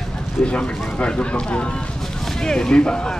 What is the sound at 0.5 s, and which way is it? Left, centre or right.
Speech, left.